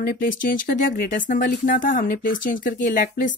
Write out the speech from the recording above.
हमने place change कर दिया, ग्रेटेस्ट नंबर लिखना था, हमने प्लेस चेंज करके लाख प्लेस।